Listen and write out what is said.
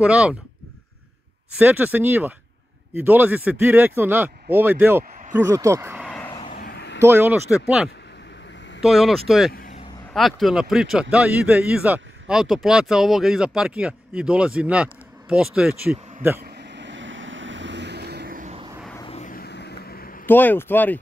Ravno. Seče se njiva i dolazi se direktno na ovaj deo kružnog toka. To je ono što je plan. To je ono što je aktuelna priča, da ide iza autoplaca ovoga, iza parkinga i dolazi na postojeći deo. To je u stvari